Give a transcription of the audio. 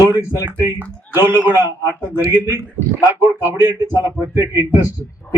జోన్కి select అయ్యి జోన్లో కూడా ఆడటం జరిగింది. నాకు కూడా కబడ్డీ అంటే చాలా ప్రత్యేక ఇంట్రెస్ట్.